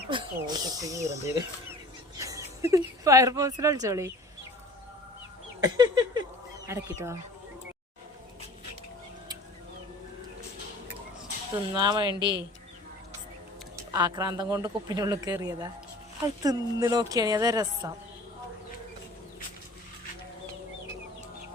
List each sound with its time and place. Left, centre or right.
0.1 s speech: centre
5.5 s a sound: centre
6.7 s speech: centre
11.7 s speech: centre
13.9 s speech: centre